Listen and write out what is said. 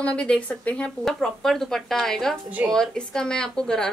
में भी देख सकते हैं पूरा प्रॉपर दुपट्टा आएगा। और इसका मैं आपको गरारा।